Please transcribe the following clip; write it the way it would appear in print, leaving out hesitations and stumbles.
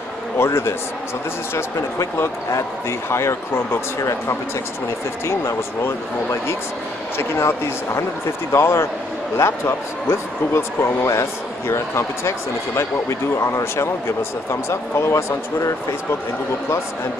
Order this. So this has just been a quick look at the Haier Chromebooks here at Computex 2015. I was Roland with Mobile Geeks, checking out these $150 laptops with Google's Chrome OS here at Computex. And if you like what we do on our channel, give us a thumbs up. Follow us on Twitter, Facebook, and Google Plus. And